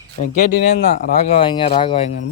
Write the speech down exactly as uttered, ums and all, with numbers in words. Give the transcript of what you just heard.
இவன் கேட்டுனே இருந்தான், ராகவா எங்க, ராகவா எங்கன்னு.